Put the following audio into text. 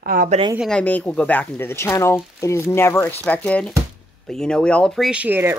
But anything I make will go back into the channel. It is never expected, but you know we all appreciate it.